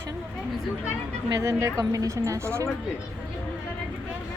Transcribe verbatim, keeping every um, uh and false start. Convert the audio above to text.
ম্যাজেন্ডার combination আসছে।